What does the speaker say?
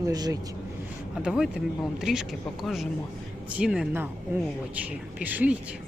Лежить. А давайте ми вам трішки покажемо ціни на овочі. Пішліть.